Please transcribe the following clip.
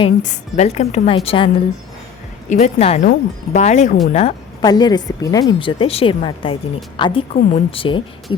Friends, welcome to my channel. ಇವತ್ತು ನಾನು ಬಾಳೆ ಹೂವಿನ ಪಲ್ಯ ರೆಸಿಪಿನ ನಿಮ್ಮ ಜೊತೆ ಶೇರ್ ಮಾಡ್ತಾ ಇದ್ದೀನಿ. ಅದಕ್ಕೂ ಮುಂಚೆ ಈ